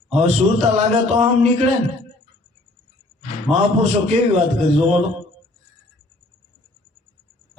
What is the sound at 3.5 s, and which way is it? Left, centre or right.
A man's voice, right.